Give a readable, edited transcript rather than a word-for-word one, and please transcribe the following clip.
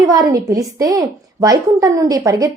వారిని పిలిస్తే వైకుంఠం నుండి పరిగెత్తుకుంటూ